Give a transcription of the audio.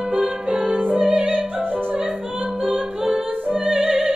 Călzită, ce fată călzită.